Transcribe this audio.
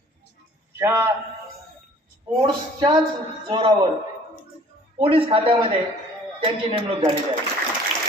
ह्या स्पोर्ट्सच्याच जोरावर पोलीस खात्यामध्ये त्यांची नेमणूक झालेली आहे.